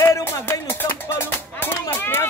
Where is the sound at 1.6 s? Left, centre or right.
Left.